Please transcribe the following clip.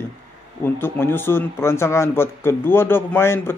untuk menyusun perancangan buat kedua-dua pemain.